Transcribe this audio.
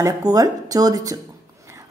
മലക്കുകൾ ചോദിച്ചു.